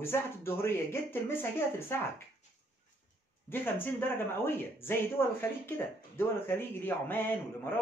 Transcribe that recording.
وساعة الظهرية جيت تلمسها كده تلسعك. دي 50 درجة مئوية زي دول الخليج كده، دول الخليج دي عمان والإمارات.